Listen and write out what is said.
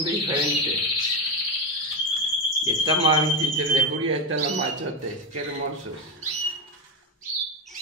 Diferentes. Y estamos a 23 de julio, están los machotes, qué hermosos.